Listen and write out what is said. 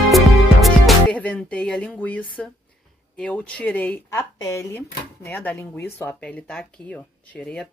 Depois que eu ferventei a linguiça, eu tirei a pele, né, da linguiça, ó, a pele tá aqui, ó. Tirei a